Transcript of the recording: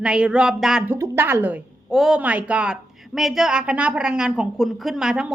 ในรอบด้านทุกๆ ด้านเลย Oh my god Major Arcana พลังงานของคุณขึ้นมาทั้งหมด